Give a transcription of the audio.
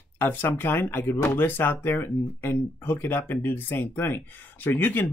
of some kind, I could roll this out there and hook it up and do the same thing. So you can